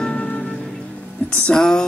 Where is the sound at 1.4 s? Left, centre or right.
Centre.